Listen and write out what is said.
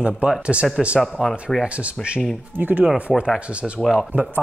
In the butt to set this up on a 3-axis machine. You could do it on a 4th axis as well, but